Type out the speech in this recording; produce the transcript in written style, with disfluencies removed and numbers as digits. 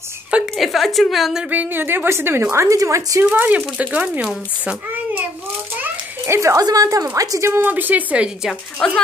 Bak Efe açılmayanları beğeniyor diye başı demedim. Anneciğim açığı var ya burada, görmüyor musun? Anne burada. Efe o zaman tamam açacağım ama bir şey söyleyeceğim. O zaman